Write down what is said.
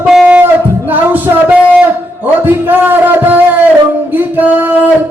শপথ নাও সবে অধিকার আদায়ের অঙ্গীকার।